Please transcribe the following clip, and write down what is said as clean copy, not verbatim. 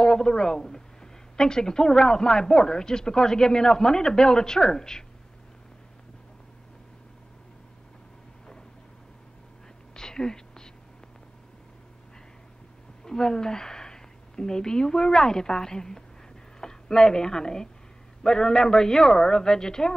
All over the road. Thinks he can fool around with my boarders just because he gave me enough money to build a church. A church. Well, maybe you were right about him. Maybe, honey. But remember, you're a vegetarian.